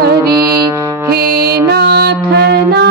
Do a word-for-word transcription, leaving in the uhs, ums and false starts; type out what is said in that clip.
Hari, हे नाथ.